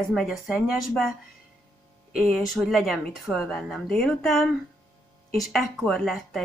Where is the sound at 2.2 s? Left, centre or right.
Centre.